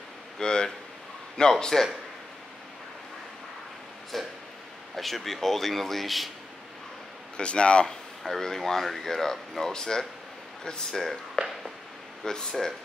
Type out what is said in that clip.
Good. No, sit. Sit. I should be holding the leash because now I really want her to get up. No, sit. Good sit. Good sit.